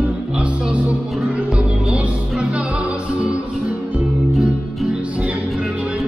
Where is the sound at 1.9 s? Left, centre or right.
Right.